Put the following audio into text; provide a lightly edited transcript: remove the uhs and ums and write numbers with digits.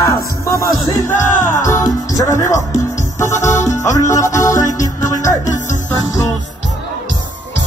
Mamacita. Se vivo. Abre la pista y viene a bailar sus tacos.